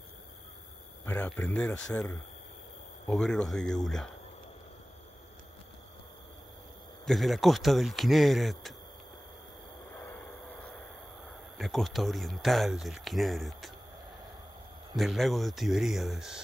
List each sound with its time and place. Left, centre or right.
1.0 s speech: centre
3.2 s speech: centre
7.1 s speech: centre
11.5 s speech: centre
15.0 s speech: centre